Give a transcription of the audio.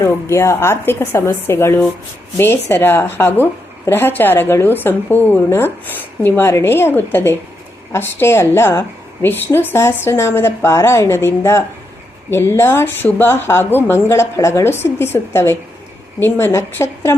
ಆರೋಗ್ಯ, ಆರ್ಥಿಕ ಸಮಸ್ಯೆಗಳು, ಬೇಸರ ಹಾಗೂ ಗ್ರಹಚಾರಗಳು ಸಂಪೂರ್ಣ ನಿವಾರಣೆಯಾಗುತ್ತದೆ. ಅಷ್ಟೇ ಅಲ್ಲ, ವಿಷ್ಣು ಸಹಸ್ರನಾಮದ ಪಾರಾಯಣದಿಂದ ಎಲ್ಲ ಶುಭ ಹಾಗೂ ಮಂಗಳ ಫಲಗಳು ಸಿದ್ಧಿಸುತ್ತವೆ. ನಿಮ್ಮ ನಕ್ಷತ್ರ.